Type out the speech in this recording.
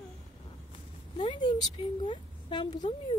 Neredeymiş penguen? Ben bulamıyorum.